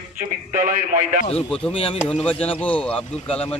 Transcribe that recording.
উচ্চ বিদ্যালয়ের ময়দান। দেখুন, প্রথমেই আমি ধন্যবাদ জানাবো আব্দুল কালাম।